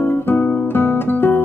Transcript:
(no speech)